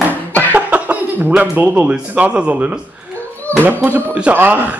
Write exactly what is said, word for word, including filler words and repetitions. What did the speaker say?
Buğlem dolu dolu. Siz az az alıyorsunuz. Buğlem koca koca ah.